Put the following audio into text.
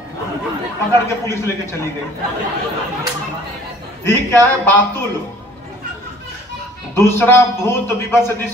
पकड़ के पुलिस लेके चली गई। ये क्या है? बातुल। दूसरा भूत विवश।